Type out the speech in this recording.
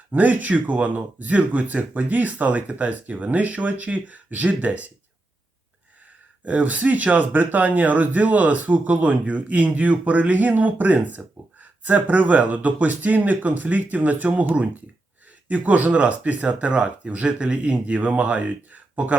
Неочікувано зіркою цих подій стали китайські винищувачі J-10. В свій час Британія розділила свою колонію Індію по релігійному принципу. Це привело до постійних конфліктів на цьому ґрунті. І кожен раз після терактів жителі Індії вимагають покарання.